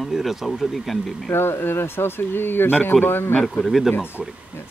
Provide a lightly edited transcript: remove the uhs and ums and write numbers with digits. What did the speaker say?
Only Rasaushadhi can be made. Rasaushadhi, you're mercury, with the mercury. Yes.